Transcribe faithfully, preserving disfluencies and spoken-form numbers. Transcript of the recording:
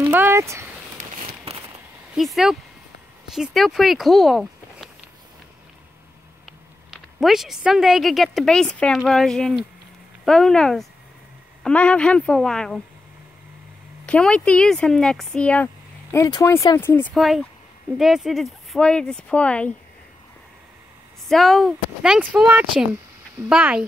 But he's still, he's still pretty cool. Wish someday I could get the base fan version, but who knows? I might have him for a while. Can't wait to use him next year in the twenty seventeen display. And there's the display display. So, thanks for watching. Bye.